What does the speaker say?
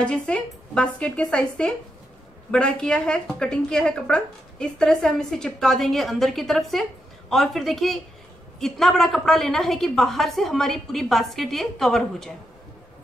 से बास्केट के साइज से बड़ा किया है, कटिंग किया है कपड़ा। इस तरह से हम इसे चिपका देंगे अंदर की तरफ से। और फिर देखिए इतना बड़ा कपड़ा लेना है कि बाहर से हमारी पूरी बास्केट ये कवर हो जाए।